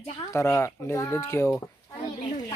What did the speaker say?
তারা নিজ নিজকেও।